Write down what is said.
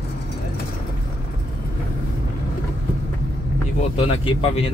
E voltando aqui para a Avenida.